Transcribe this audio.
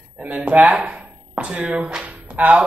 And then back, 2, out.